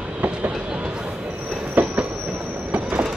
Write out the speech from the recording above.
(no speech)